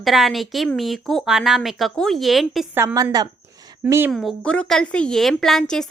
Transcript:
రుద్రానికి మీకు అనామికకు ఏంటి సంబంధం? మీ ముగ్గురు కలిసి ఏం ప్లాన్ చేశారు?